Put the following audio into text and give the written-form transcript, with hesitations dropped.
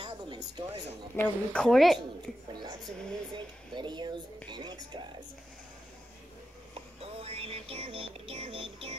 Now record it. With lots of music, videos, and extras.